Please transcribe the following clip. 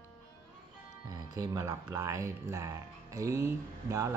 Khi mà lặp lại là ý đó.